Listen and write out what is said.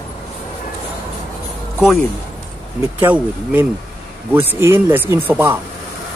Coil متكون من جزئين لازقين في بعض.